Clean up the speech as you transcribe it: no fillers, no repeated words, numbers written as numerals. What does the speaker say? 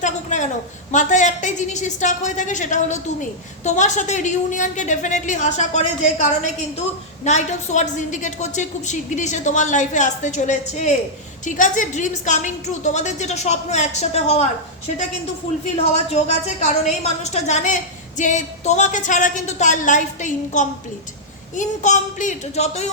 থাকুক না কেন, মাথায় একটাই জিনিস স্টাক হয়ে থাকে, সেটা হলো তুমি। তোমার সাথে রিউনিয়নকে ডেফিনেটলি আশা করে, যে কারণে কিন্তু night of swords indicate করছে খুব শিগগিরই সে তোমার লাইফে আসতে চলেছে, ঠিক আছে? Dreams coming true, তোমাদের যেটা স্বপ্ন একসাথে হওয়ার, সেটা কিন্তু ফুলফিল হওয়ার যোগ আছে, কারণ এই মানুষটা জানে যে তোমাকে ছাড়া কিন্তু তার লাইফটা ইনকমপ্লিট, ইনকমপ্লিট। যতই।